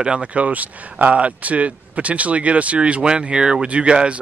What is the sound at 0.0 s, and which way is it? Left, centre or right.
A man's voice, right.